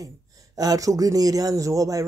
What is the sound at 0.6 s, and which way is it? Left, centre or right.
Speech, right.